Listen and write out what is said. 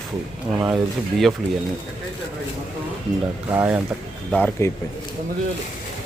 నాకు తెలిసి బిఎఫ్లు ఇవన్నీ. కాయ అంత డార్క్ అయిపోయింది. 9,000.